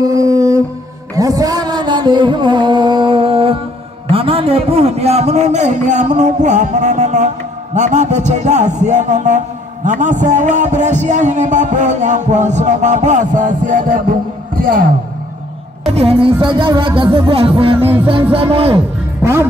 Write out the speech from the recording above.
Ɛsaa na na ehu o. Nana na ebu nnuamono ma nnuamono bu amono no. Nana bɛkyɛ da aseɛ no. Nana sɛ wɔ abrɛhyia hene ba bɔ nyankɔ nsoroma bɔ asase ɛda bum tia. Deɛ ne nsa gya wura kɛse bu afɔ ne nsɛnsɛm o.